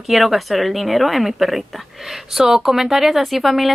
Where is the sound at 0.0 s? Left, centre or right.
Centre.